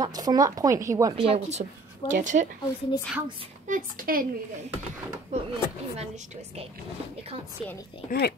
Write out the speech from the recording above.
From that point, he won't be able to get it. I was in his house. That scared me then. But he managed to escape. They can't see anything. Right.